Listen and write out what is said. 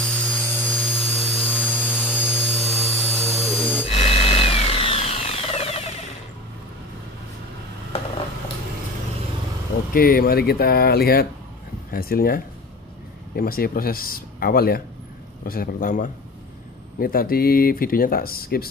Oke, mari kita lihat hasilnya. Ini masih proses awal ya, proses pertama. Ini tadi videonya tak skip.